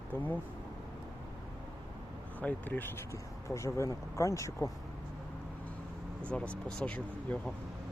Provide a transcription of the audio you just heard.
Тому хай трішечки поживе на куканчику. Зараз посажу його.